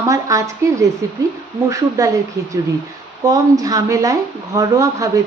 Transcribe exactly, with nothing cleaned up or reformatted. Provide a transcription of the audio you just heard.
আমার আজকের রেসিপি মুসুর ডালের খিচুড়ি। কম ঝামেলায় ঘরোয়াভাবে।